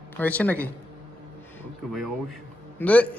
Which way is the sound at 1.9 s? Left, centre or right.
Centre.